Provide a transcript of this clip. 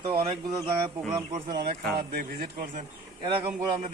তো অনেকগুলো জায়গায় প্রোগ্রাম করছেন, অনেক খামার দিয়ে ভিজিট করছেন, এরকম করে আপনি।